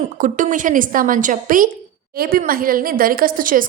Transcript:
కుట్టు మిషన్ ఇస్తామని చెప్పి ఏపీ మహిళల్ని దరఖాస్తు.